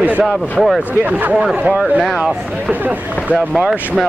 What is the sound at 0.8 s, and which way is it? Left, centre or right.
Speech, right.